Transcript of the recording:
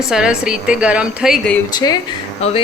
સરસ રીતે ગરમ થઈ ગયું છે. હવે.